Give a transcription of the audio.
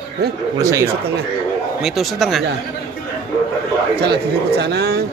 Eh? Pulsa ira. 7,5. 7,5. Ya. Jalan diliput sana.